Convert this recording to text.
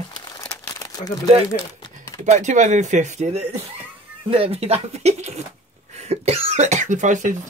I can believe it. About 250, they'd be that big. The price is.